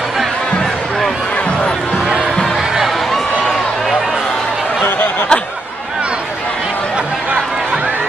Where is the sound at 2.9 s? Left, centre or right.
Centre.